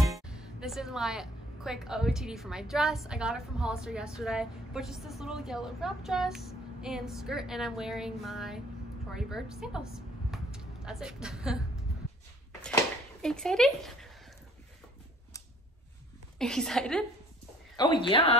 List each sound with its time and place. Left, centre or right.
0.0 s a woman's voice: centre
12.6 s a sound: centre
16.3 s speech: centre
18.0 s speech: centre